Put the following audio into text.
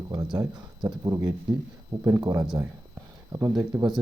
করা যায়, যাতে পুরো গেটটি ওপেন করা যায়। আপনারা দেখতে পাচ্ছেন।